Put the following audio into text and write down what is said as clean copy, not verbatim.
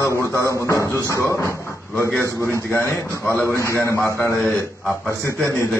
ఊడుతుందో ముందు చూసుకో. లోకేష్ గురించి కానీ వాళ్ళ గురించి కానీ మాట్లాడే ఆ పరిస్థితే నీ దగ్గర.